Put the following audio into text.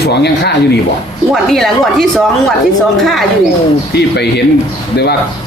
สองยังค่าอยู่นี่บ่ งวดนี้แหละงวดที่สองงวดที่สองค่าอยู่นี่ ที่ไปเห็นได้ว่า